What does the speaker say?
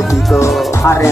Tito.